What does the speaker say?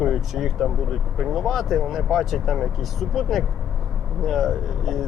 Що їх там будуть пильнувати, вони бачать там якийсь супутник і